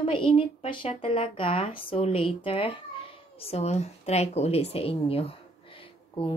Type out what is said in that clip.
Mainit pa siya talaga. So, later, so try ko ulit sa inyo kung